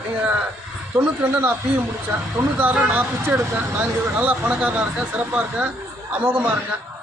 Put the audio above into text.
நீங்கள் 92 நான் பிஇ முடித்தேன். 96 நான் பிச்சை எடுத்தேன். நான் இன்றைக்கி நல்லா பணக்காரனாக இருக்கேன், சிறப்பாக இருக்கேன், அமோகமாக இருக்கேன்.